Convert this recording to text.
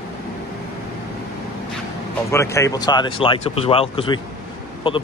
I've got to cable tie this light up as well because we put the